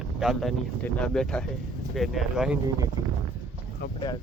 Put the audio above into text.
દાદાની અંદર ના બેઠા છે, બેને વાહિની હતી આપણે.